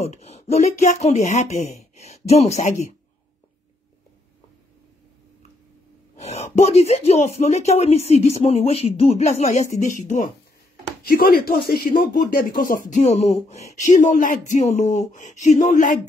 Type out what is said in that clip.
Lolekia come dey happen John Osagie. But the video of Lolekia wey me see this morning, where she do, e be like say na yesterday she do am. She come dey talk say she no go there because of Dion, no. She no like Dion, no. She no like.